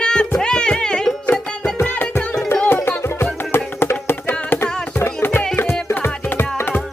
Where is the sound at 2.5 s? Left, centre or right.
Left.